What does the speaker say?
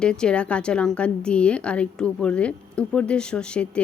চেরা কাঁচা লঙ্কা দিয়ে আর একটু উপর দিয়ে সর্ষের তেল।